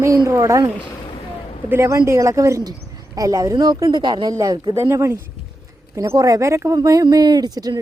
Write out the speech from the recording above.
Main റോഡാണ്. ഇതിലെ വണ്ടികളൊക്കെ വരുന്നുണ്ട്. എല്ലാവരും നോക്കുന്നുണ്ട്, കാരണം എല്ലാവർക്കും ഇതന്നെ പണി. പിന്നെ കുറേ പേരൊക്കെ മേടിച്ചിട്ടുണ്ട്.